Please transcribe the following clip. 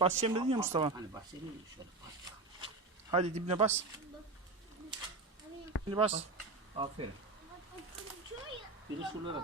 Basacağım dedin ya Mustafa. Hani basayım şöyle bas bakalım. Hadi dibine bas. Şimdi bas. Aferin. Bir de şuralara.